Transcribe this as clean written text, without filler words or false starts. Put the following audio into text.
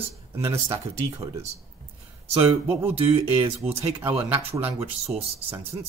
And then a stack of decoders. So what we'll do is we'll take our natural language source sentence.